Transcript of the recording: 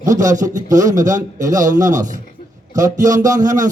Bu gerçeklik görülmeden ele alınamaz. Katliamdan hemen